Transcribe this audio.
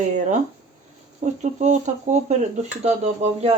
Ось тут отако сюди додаю.